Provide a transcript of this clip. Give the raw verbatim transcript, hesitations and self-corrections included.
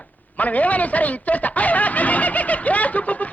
మనం ఏమైనా సరే ఇచ్చేస్తా.